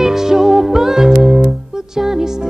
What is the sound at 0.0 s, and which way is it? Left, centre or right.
Music, centre.